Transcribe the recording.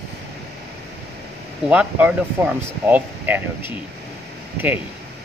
What are the forms of energy? K.